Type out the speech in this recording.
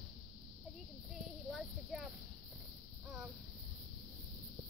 As you can see, he loves to jump.